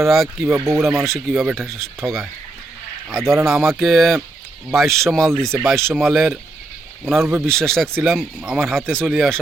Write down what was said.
কীভাবে বগুড়া মানুষকে কীভাবে ঠগায়। আর ধরেন আমাকে 2200 মাল দিছে, 2200 মালের ওনার উপরে বিশ্বাস রাখছিলাম, আমার হাতে চলে আসা।